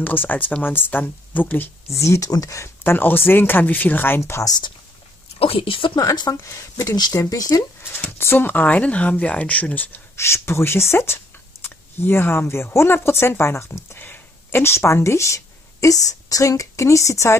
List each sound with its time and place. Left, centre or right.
0.0 s speech: left
2.0 s speech: left
2.8 s speech: left
4.2 s speech: left
5.6 s speech: left
5.9 s speech: left
6.4 s speech: left
7.0 s speech: left
7.8 s speech: left
10.1 s speech: left